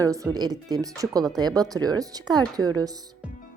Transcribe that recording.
Usulü erittiğimiz çikolataya batırıyoruz, çıkartıyoruz.